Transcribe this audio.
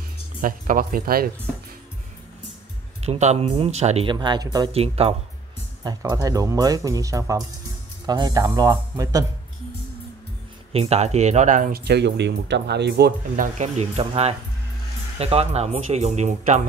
Đây các bác thể thấy được. Chúng ta muốn xài điện 120 chúng ta phải chuyển cầu. Đây các bác thấy độ mới của những sản phẩm, có thấy trạm loa mới tinh. Hiện tại thì nó đang sử dụng điện 120V, em đang kém điện 120. Nếu các bác nào muốn sử dụng điện 100.